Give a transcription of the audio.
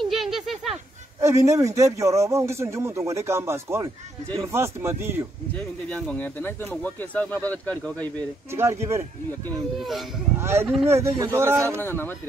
Inche ngese esabu. Ebi nebinto ebiororo, bono ngese inche omonto nkonde campus kore. University material. Inche ebinto ebiangong'ete, nachete mogwaka esabu mara mpaka chikari kaba kaibere. Chikari kibere? Lakini ebinto bikanga. Aye nimanyete egento orare. Esabu nang'a namatire.